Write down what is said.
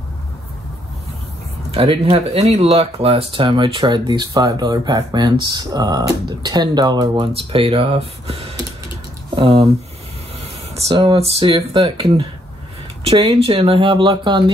I didn't have any luck last time I tried these $5 Pac-Mans. The $10 ones paid off. So let's see if that can change and I have luck on